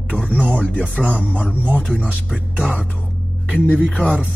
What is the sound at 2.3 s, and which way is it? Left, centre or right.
Speech, right.